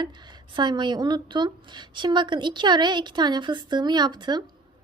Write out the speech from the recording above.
Saymayı unuttum. Şimdi bakın iki araya iki tane fıstığımı yaptım.